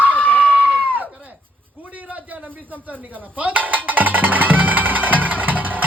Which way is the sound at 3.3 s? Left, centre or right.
Right.